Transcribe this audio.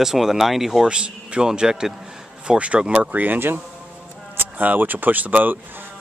This one with a 90 horse fuel injected 4-stroke Mercury engine, which will push the boat.